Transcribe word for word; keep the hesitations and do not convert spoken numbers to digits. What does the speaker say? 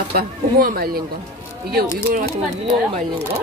아빠, 고구마 말린 거. 이게 이걸 가지고 무하고 말린 거.